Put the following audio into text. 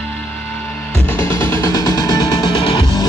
(no speech)